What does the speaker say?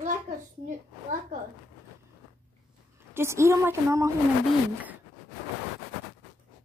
Like a. Just eat them like a normal human being.